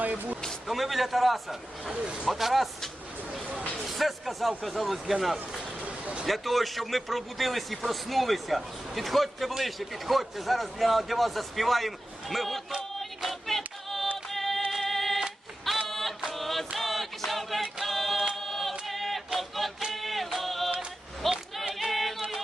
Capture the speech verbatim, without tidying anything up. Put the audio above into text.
То ми біля Тараса. Бо Тарас все сказав, казалось, для нас. Для того, щоб ми пробудились і проснулися. Підходьте ближче, підходьте. Зараз для, для вас заспіваємо. Ми гуртом. Копитами, а козак шабельками покотилось Україною.